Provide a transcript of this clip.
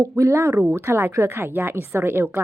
บุกวิลล่าหรูทลายเครือข่ายยาอิสราเอลกล